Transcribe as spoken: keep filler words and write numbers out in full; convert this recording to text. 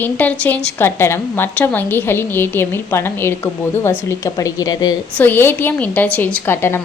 Interchange கட்டணம் மற்ற வங்கிகளின் ஏடிஎம்மில் பணம் எடுக்கும்போது வசூலிக்கப்படுகிறது. So ATM interchange கட்டணம்.